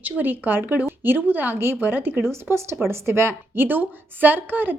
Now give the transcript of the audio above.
ಹೆಚ್ಚುವರಿ ಕಾರ್ಡ್ಗಳು ಇರುವುದಾಗಿ ವರದಿಗಳು ಸ್ಪಷ್ಟಪಡಿಸುತ್ತಿವೆ. ಇದು ಸರ್ಕಾರದ.